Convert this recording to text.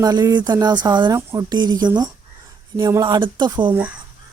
നല്ല രീതിയിൽ തന്നെ ആ സാധനം ഒട്ടിയിരിക്കുന്നു. ഇനി നമ്മൾ അടുത്ത ഫോം.